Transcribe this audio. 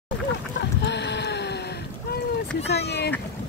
아유, 세상에.